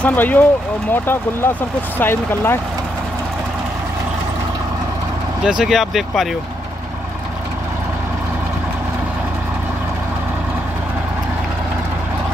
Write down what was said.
किसान भाइयों मोटा गुल्ला सब कुछ साइज निकल रहा है, जैसे कि आप देख पा रहे हो।